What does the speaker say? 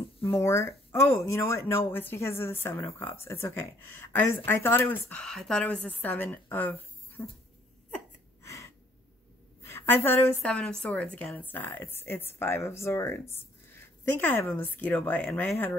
More. Oh, you know what? No, it's because of the Seven of Cups. It's okay. I thought it was the Seven of, I thought it was Seven of Swords. Again, it's not. It's Five of Swords. I think I have a mosquito bite and my head.